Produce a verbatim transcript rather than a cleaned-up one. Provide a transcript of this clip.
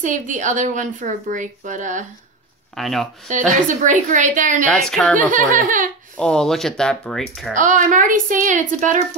Saved the other one for a break, but uh... I know. There, there's a break right there, Nick. That's karma for you. Oh, look at that break card. Oh, I'm already saying it's a better